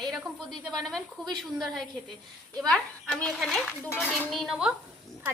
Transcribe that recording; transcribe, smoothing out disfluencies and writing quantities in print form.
এরকম পদ্ধতিতে বানাবেন, খুবই সুন্দর হয় খেতে। এবার আমি এখানে দুটো ডিম নিয়ে নেবো।